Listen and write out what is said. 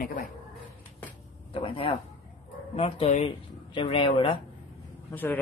Này các bạn thấy không? Nó tươi reo reo rồi đó, nó sôi.